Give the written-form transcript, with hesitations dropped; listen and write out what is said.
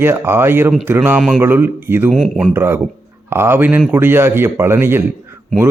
1000 திருநாமங்களுள் இதுவும் ஒன்றாகும். ஆவினன்குடியாகிய பழனியில்.